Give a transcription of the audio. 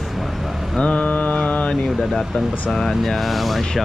Mantap. Ah, ini udah datang pesanannya, Masya.